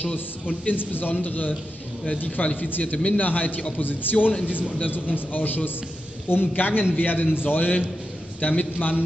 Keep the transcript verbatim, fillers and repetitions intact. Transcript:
Und insbesondere die qualifizierte Minderheit, die Opposition in diesem Untersuchungsausschuss umgangen werden soll, damit man